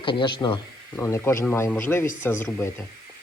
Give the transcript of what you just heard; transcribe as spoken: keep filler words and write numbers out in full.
Звісно, ну, не кожен має можливість це зробити.